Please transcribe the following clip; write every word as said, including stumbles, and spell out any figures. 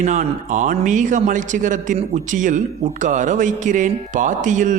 நான் ஆன்மீக மலைச்சிகரத்தின் உச்சியில் உட்கார வைக்கிறேன். பாத்தியில்.